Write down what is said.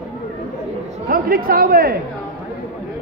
Komm, Klick sauber!